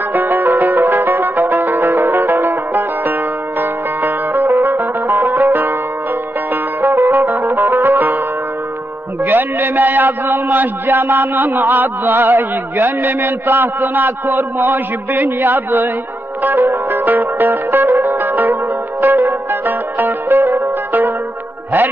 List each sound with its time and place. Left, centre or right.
0.1 s music: right
9.2 s a man's voice: right
16.4 s music: right
18.0 s zither: right